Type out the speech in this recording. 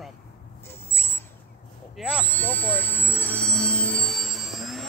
Yeah, go for it.